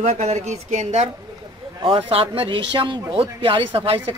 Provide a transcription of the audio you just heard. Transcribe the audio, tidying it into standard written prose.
Colour की इसके अंदर और साथ में रेशम बहुत प्यारी सफाई से।